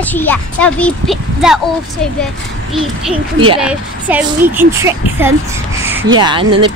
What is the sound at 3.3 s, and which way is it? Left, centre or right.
Speech, centre.